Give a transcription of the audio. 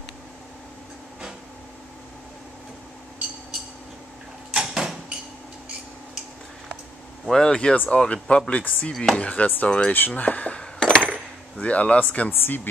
Well, here's our Republic Seabee restoration, the Alaskan Seabee.